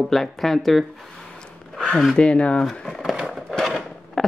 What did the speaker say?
Black Panther. And then